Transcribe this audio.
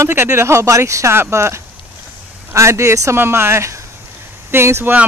Don't think I did a whole body shot, but I did some of my things where I'm